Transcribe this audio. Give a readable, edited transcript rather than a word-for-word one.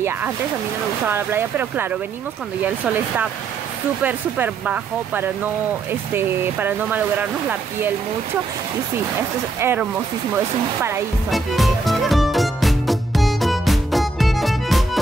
Antes a mí no me gustaba la playa, pero claro, venimos cuando ya el sol está súper, súper bajo para no malograrnos la piel mucho. Y sí, esto es hermosísimo, es un paraíso aquí.